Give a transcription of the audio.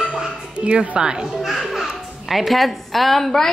You're fine. iPad, Brian.